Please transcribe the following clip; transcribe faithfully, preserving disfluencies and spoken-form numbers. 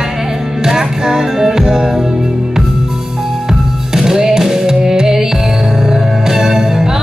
That kind of love with you.